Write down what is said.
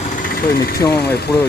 So నిత్యం ఎప్పుడు.